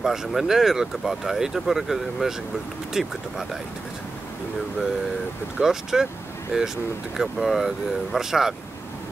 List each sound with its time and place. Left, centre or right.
0.0 s speech: centre
5.6 s speech: centre